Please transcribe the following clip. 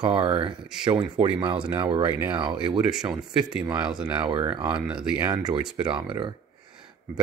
Car showing 40 miles an hour right now, it would have shown 50 miles an hour on the Android speedometer.